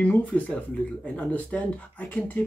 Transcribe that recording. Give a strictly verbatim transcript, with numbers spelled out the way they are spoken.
Remove yourself a little and understand I can take.